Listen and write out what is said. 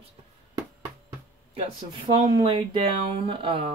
Got some foam laid down.